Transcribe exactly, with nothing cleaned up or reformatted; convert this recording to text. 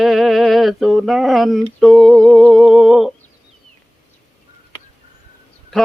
สุนันตุ